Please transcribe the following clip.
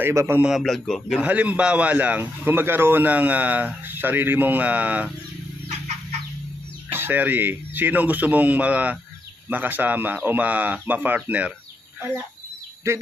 Iba pang mga vlog ko. Halimbawa lang, kung magkaroon ng sarili mong serye, sino gusto mong makasama o ma-partner? Wala.